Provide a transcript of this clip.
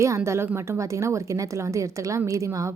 அந்த அளவுக்கு மட்டும் பார்த்தீங்கன்னா ஒரு கிண்ணத்தில் வந்து எடுத்துக்கலாம். மீதி மாவு.